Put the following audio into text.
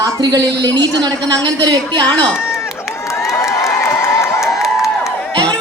രാത്രികളിൽ എണീറ്റ് നടക്കുന്ന അങ്ങനത്തെ ഒരു വ്യക്തിയാണോ?